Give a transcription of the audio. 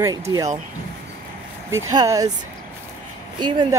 Great deal, because even though